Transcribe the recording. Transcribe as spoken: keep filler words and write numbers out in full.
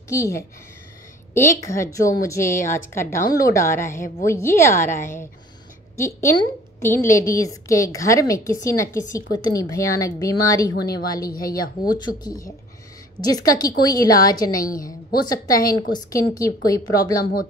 की है। एक जो मुझे आज का डाउनलोड आ रहा है वो ये आ रहा है कि इन तीन लेडीज़ के घर में किसी न किसी को इतनी भयानक बीमारी होने वाली है या हो चुकी है जिसका कि कोई इलाज नहीं है। हो सकता है इनको स्किन की कोई प्रॉब्लम हो।